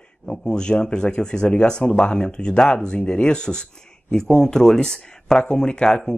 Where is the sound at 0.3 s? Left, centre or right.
Centre.